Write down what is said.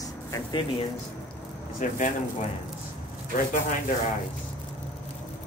Amphibians is their venom glands, right behind their eyes.